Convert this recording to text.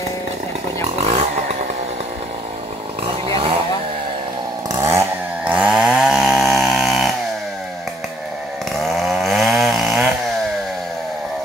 Servonya pun ada dua. Bisa dilihat di bawah.